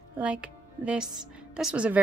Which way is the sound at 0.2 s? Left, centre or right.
Centre.